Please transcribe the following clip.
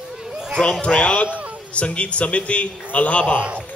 From Prayag Sangeet Samiti, Allahabad.